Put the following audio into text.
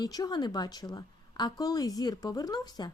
Нічого не бачила. А коли зір повернувся,